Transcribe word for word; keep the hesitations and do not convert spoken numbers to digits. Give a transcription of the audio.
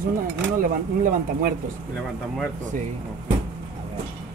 Una, uno levan- un levantamuertos. Levanta muertos. Sí. Ok. A ver.